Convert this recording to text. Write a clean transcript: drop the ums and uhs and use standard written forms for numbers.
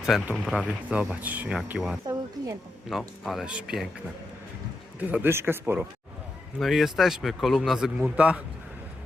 Centrum prawie. Zobacz, jaki ładny. Całego klienta. No, ależ piękne. To za dyszkę sporo. No i jesteśmy, kolumna Zygmunta.